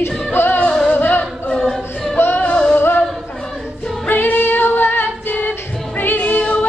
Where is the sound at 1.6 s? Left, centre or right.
Centre.